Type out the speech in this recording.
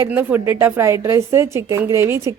Food ഇട്ട fried rice, chicken gravy, chicken.